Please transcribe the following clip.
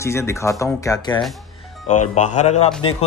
चीज़ें दिखाता हूँ क्या क्या है। और बाहर अगर आप देखो।